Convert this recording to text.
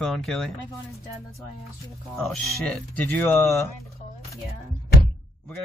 Phone, Kelly. My phone is dead. That's why I asked you to call. Oh shit! Did you Yeah. We're gonna.